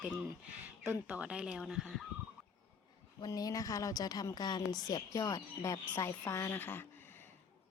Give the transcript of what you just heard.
เป็นต้นต่อได้แล้วนะคะ วันนี้นะคะเราจะทำการเสียบยอดแบบสายฟ้านะคะ